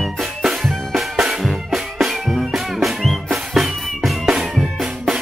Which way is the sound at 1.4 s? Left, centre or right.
Centre.